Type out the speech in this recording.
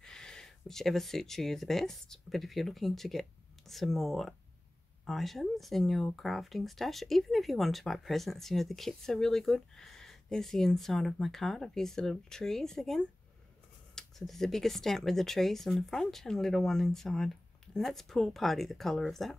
Whichever suits you the best. But if you're looking to get some more items in your crafting stash, even if you want to buy presents, you know, the kits are really good. There's the inside of my card. I've used the little trees again. So there's a bigger stamp with the trees on the front and a little one inside. And that's Pool Party, the colour of that.